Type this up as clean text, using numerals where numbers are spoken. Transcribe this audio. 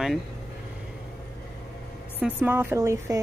Some small fiddle leaf.